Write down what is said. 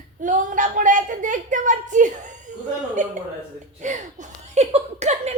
নোংরা পড়ে আছে দেখতে পাচ্ছি। কোথায় নোংরা পড়ে আছে দেখছো? ওখানে।